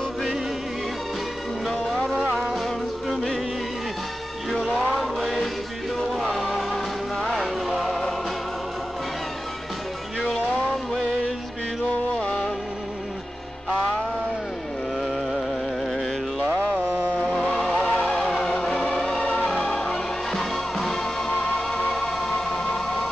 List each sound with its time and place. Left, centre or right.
2.3 s music: centre
4.5 s music: centre
4.9 s chant: centre
6.1 s music: centre
12.2 s music: centre
15.0 s music: centre
17.2 s music: left
17.6 s music: centre